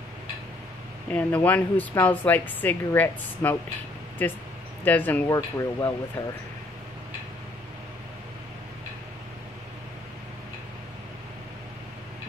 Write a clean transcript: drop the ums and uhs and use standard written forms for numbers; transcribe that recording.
And the one who smells like cigarette smoke just doesn't work real well with her.